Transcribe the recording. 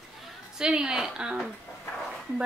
So anyway, but